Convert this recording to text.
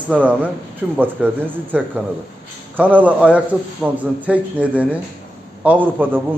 Rağmen tüm Batı Karadeniz'in tek kanalı. Kanalı ayakta tutmamızın tek nedeni Avrupa'da bulunan